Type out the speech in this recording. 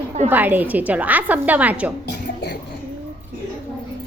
ઉપાડે છે. ચલો, આ શબ્દ વાંચો.